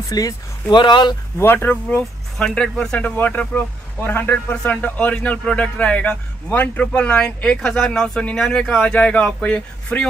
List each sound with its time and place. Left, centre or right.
0.1 s speech: left
0.7 s speech: left
1.4 s speech: left; by 3.1 s centre
3.2 s speech: left